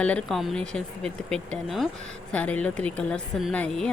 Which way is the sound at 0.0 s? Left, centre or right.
Centre.